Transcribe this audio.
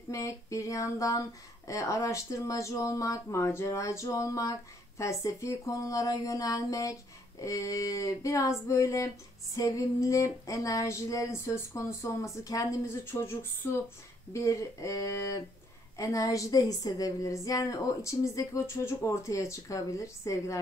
Etmek, bir yandan araştırmacı olmak, maceracı olmak, felsefi konulara yönelmek, biraz böyle sevimli enerjilerin söz konusu olması, kendimizi çocuksu bir enerjide hissedebiliriz. Yani o içimizdeki o çocuk ortaya çıkabilir sevgili.